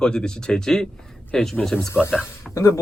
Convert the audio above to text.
꺼지듯이 제지해주면 재밌을 것 같다. 근데 뭐.